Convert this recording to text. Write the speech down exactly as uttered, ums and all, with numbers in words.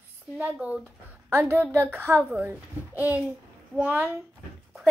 Snuggled under the covers in one.